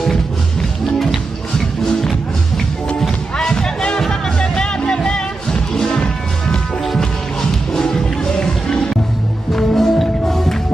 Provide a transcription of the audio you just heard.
Haya, tembea sasa, tembea, tembea.